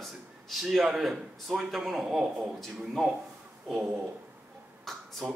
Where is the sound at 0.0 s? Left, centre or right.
Centre.